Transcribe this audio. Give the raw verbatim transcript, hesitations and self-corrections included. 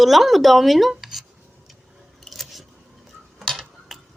Ito lang, madami na.